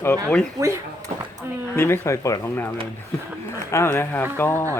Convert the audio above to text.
เอออุ้ย อุ้ย นี่ไม่เคยเปิดห้องน้ำเลย อ้าวนะครับ ก็